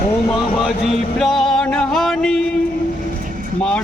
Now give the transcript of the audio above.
বোমাবাজি প্রাণহানি।